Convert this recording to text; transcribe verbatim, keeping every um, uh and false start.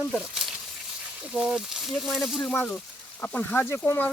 नंतर एक एक महिन्यापूर्वी मागं आपण हा जे कोंब.